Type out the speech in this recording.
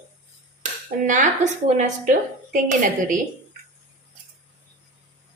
ಒಂದು 4 ಸ್ಪೂನಷ್ಟು ತೆಂಗಿನ ತುರಿ.